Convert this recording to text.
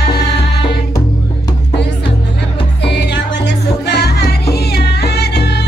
संबलपुर से आवल सुगा।